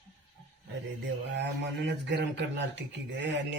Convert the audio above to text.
अरे देवा, म्हणूनच गरम करणार ती की ग आणि.